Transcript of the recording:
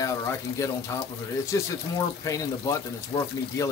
Out, or I can get on top of it. It's more pain in the butt than it's worth me dealing.